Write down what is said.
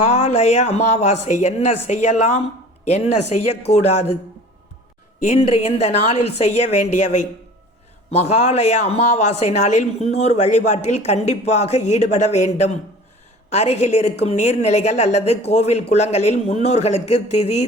மகாலய அமாவாசை என்ன செய்யலாம், என்ன செய்யக்கூடாது? இன்று இந்த நாளில் செய்ய வேண்டியவை. மகாலய அமாவாசை நாளில் முன்னோர் வழிபாட்டில் கண்டிப்பாக ஈடுபட வேண்டும். அருகில் இருக்கும் நீர்நிலைகள் அல்லது கோவில் குளங்களில் முன்னோர்களுக்கு திதி